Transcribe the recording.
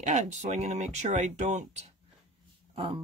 edge. So I'm going to make sure I don't